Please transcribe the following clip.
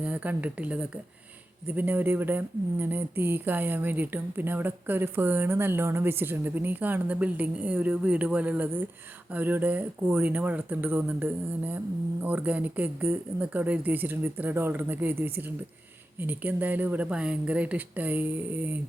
ഞാൻ കണ്ടിട്ടില്ല ഇതൊക്കെ. ഇത് പിന്നെ അവരിവിടെ ഇങ്ങനെ തീ കായാൻ വേണ്ടിയിട്ടും പിന്നെ അവിടെയൊക്കെ ഒരു ഫേണ് നല്ലോണം വെച്ചിട്ടുണ്ട്. പിന്നെ ഈ കാണുന്ന ബിൽഡിങ് ഒരു വീട് പോലുള്ളത് അവരിവിടെ കോഴീനെ വളർത്തുന്നുണ്ട് തോന്നുന്നുണ്ട്. ഇങ്ങനെ ഓർഗാനിക് എഗ്ഗ് എന്നൊക്കെ അവിടെ എഴുതി വെച്ചിട്ടുണ്ട്. ഇത്ര ഡോളർ എന്നൊക്കെ എഴുതി വെച്ചിട്ടുണ്ട്. എനിക്കെന്തായാലും ഇവിടെ ഭയങ്കരമായിട്ട് ഇഷ്ടമായി.